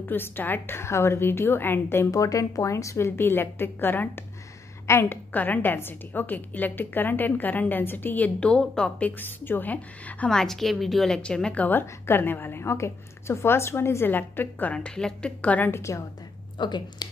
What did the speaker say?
To start our video and the important points will be electric current and current density. Okay, electric current and current density, ये दो topics जो हैं हम आज के video lecture में cover करने वाले हैं। Okay, so first one is electric current. Electric current क्या होता है? ओके,